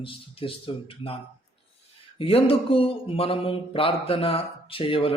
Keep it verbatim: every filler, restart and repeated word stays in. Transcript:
స్తుతిస్తూ ఉంటున్నాను. ఎందుకు మనము ప్రార్థన చేయవలెను?